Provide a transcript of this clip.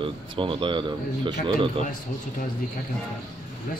200 Eier, dann Sind Kacken dreist, heutzutage sind die Kacken frei.